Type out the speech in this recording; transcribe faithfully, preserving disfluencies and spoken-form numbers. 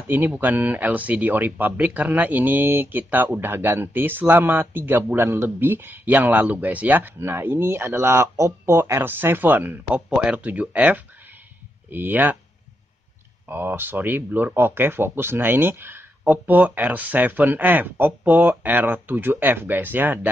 Ini bukan L C D ori pabrik karena ini kita udah ganti selama tiga bulan lebih yang lalu guys ya. Nah, ini adalah Oppo R tujuh, Oppo R tujuh F. Iya. Oh, sorry, blur. Oke, fokus. Nah, ini Oppo R tujuh F, Oppo R tujuh F guys ya.